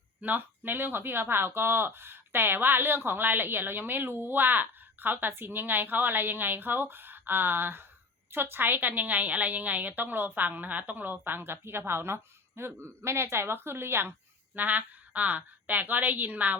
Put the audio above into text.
เนาะในเรื่องของพี่กะเพราก็ แต่ว่าเรื่องของรายละเอียดเรายังไม่รู้ว่าเขาตัดสินยังไงเขาอะไรยังไงเขา ชดใช้กันยังไงอะไรยังไงก็ต้องรอฟังนะคะ ต้องรอฟังกับพี่กะเพราเนาะ ไม่แน่ใจว่าขึ้นหรือยังนะคะแต่ก็ได้ยินมา